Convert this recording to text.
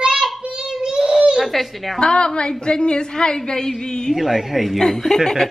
I touched it now. Oh my goodness. Hi, baby. He like, hey, you.